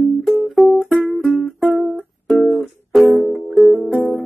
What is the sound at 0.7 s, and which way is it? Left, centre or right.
Music, left.